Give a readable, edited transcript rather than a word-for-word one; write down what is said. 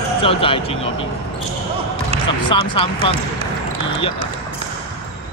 之後就係轉嗰邊，13三分，2-1啊！